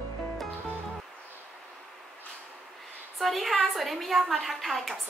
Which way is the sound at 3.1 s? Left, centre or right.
Centre.